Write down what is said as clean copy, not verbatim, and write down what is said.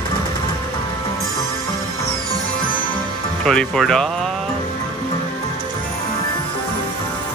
$24.